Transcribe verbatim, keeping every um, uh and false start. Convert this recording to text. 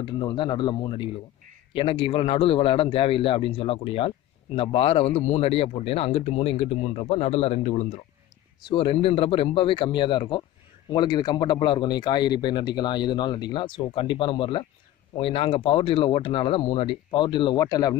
ரெண்டு விழுந்தால் நடுவில் மூணு அடி விழுகும். எனக்கு இவ்வளோ நடுவில் இவ்வளோ இடம் தேவையில்லை அப்படின்னு சொல்லக்கூடிய ஆள் இந்த பாரை வந்து மூணு அடியாக போட்டீங்கன்னா அங்கிட்டு மூணு இங்கிட்டு மூணுன்றப்ப நடுவில் ரெண்டு விழுந்துடும். ஸோ ரெண்டுன்றப்ப ரொம்பவே கம்மியாக தான் இருக்கும். உங்களுக்கு இது கம்ஃபர்டபுளாக இருக்கும். நீங்கள் காய்கறி பயிர் நட்டிக்கலாம், எதுனாலும் நட்டிக்கலாம். ஸோ கண்டிப்பான முறையில் உங்கள் நாங்கள் பவர் டில்லரில் ஓட்டுனால தான் மூணு அடி. பவர் டில்லரில் ஓட்டலை அப்படின்னு.